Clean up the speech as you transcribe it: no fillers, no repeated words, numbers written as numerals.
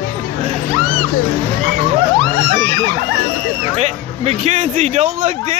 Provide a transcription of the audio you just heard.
Hey, Mackenzie, don't look down.